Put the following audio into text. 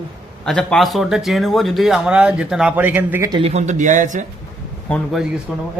আচ্ছা, পাসওয়ার্ডটা চেয়ে নেবো, যদি আমরা যেতে না পারি এখান থেকে, টেলিফোন তো দেওয়াই আছে, ফোন করে জিজ্ঞেস করে নেবো।